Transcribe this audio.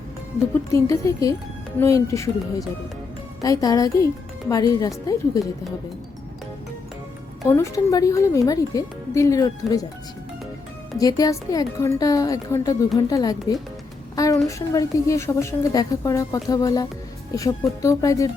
দুপুর 3টে থেকে নো এন্ট্রি শুরু হয়ে যাবে, তাই তার আগেই বাড়ির রাস্তায় ঢুকে যেতে হবে। অনুষ্ঠান বাড়ি হলো মেমারিতে, দিল্লি রোড ধরে যাচ্ছি। যেতে আসতে 1 ঘন্টা, 1 ঘন্টা 2 ঘন্টা লাগবে। আর অনুষ্ঠান বাড়িতে গিয়ে সবার সঙ্গে দেখা করা, কথা বলা, এসব করতেও প্রায় 1.5।